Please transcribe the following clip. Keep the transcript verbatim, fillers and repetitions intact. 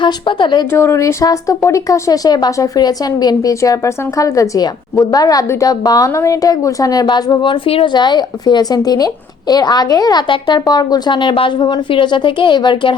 হাসপাতালে জরুরি স্বাস্থ্য পরীক্ষা শেষে বাসায় ফিরেছেন বিএনপি চেয়ারপারসন খালেদা জিয়া। বুধবার রাত দুইটা বাউন্ন মিনিটে গুলশানের বাসভবন ফিরোজায় ফিরেছেন তিনি। এর আগে রাত একটার পর গুলশানের বাসভবন ফিরোজা থেকে এভারকেয়ার।